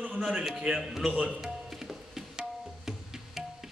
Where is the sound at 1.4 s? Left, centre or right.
Centre.